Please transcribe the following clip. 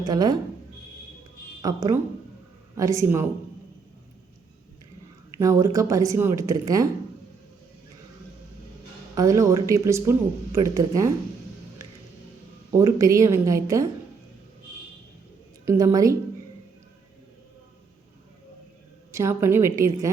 தழை, அப்புறம் அரிசி மாவு. நான் 1 கப் அரிசி மாவு எடுத்திருக்கேன். அதில் 1 டேபிள் ஸ்பூன் உப்பு எடுத்திருக்கேன். ஒரு பெரிய வெங்காயத்தை இந்த மாதிரி சாப் பண்ணி வெட்டியிருக்கேன்.